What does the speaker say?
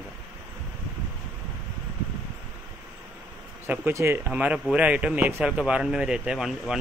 सब कुछ है हमारा पूरा आइटम 1 साल का वारंटी में रहता है। वन।